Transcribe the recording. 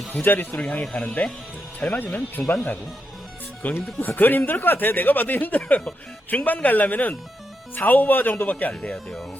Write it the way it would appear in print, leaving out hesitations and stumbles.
두 자릿수를 향해 가는데 잘 맞으면 중반 가고. 그건 힘들 것 같아요. 그건 힘들 것 같아요. 내가 봐도 힘들어요. 중반 가려면은 4, 5바 정도밖에 안 돼야 돼요.